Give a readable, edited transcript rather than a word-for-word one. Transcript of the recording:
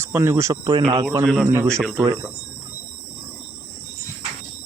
पण निघू शकतोय, नाग पण निघू शकतोय.